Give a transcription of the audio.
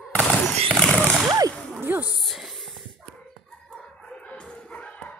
¡Ay! Dios.